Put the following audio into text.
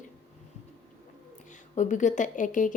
অভিজ্ঞতা একে একে।